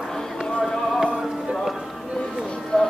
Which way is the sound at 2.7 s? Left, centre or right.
Centre.